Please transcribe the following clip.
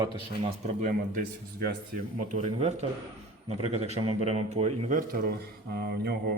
Що у нас проблема десь в зв'язці мотор-інвертор. Наприклад, якщо ми беремо по інвертору, у нього